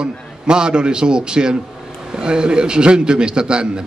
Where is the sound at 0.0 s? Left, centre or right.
Right.